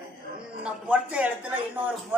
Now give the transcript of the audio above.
நான் பொடிச்ச இடத்துல இன்னொரு.